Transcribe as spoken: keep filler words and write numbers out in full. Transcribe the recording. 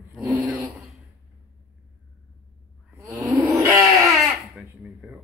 She needs help. You think she needs help?